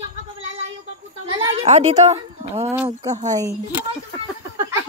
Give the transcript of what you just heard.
Ah, dito. Oh, kahay.